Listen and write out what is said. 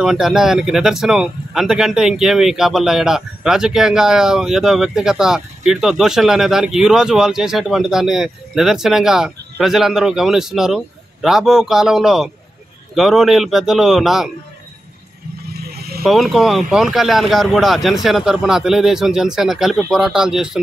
అన్యాయానికి నిదర్శనం. అంతకంటే ఇంకేమి కాబల్లా. రాజకీయంగా ఏదో వ్యక్తిగత వీటితో దోషణలు అనే దానికి ఈరోజు వాళ్ళు చేసేటువంటి దాన్ని నిదర్శనంగా ప్రజలందరూ గమనిస్తున్నారు. రాబో కాలంలో గౌరవనీయులు పెద్దలు పవన్ కళ్యాణ్ గారు కూడా జనసేన తరఫున తెలుగుదేశం జనసేన కలిపి పోరాటాలు చేస్తున్నారు.